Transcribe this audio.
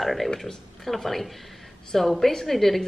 Saturday, which was kind of funny. So basically did